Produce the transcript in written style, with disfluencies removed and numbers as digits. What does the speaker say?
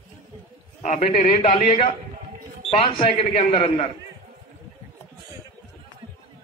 हाँ बेटे रेड डालिएगा 5 सेकंड के अंदर अंदर।